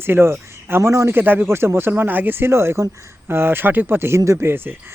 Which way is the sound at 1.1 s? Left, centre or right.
Right.